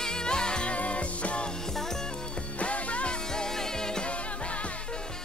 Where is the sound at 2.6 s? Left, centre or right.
Left.